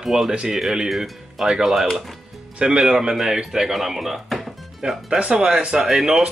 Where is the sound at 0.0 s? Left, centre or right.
Centre.